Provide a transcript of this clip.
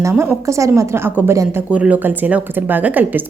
ఒక్కసారి మాత్రం ఆ కొబ్బరి అంతా కూరలో కలిసేలా ఒక్కసారి బాగా కలిపేసుకుందాం.